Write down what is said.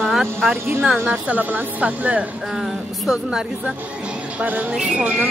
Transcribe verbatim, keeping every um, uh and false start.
Original narsalar bilan sifatli ustozim Nargiza Baranish xonim.